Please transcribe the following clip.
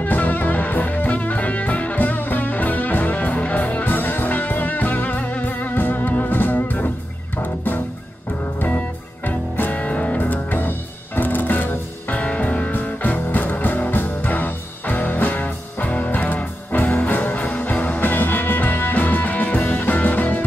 (no speech)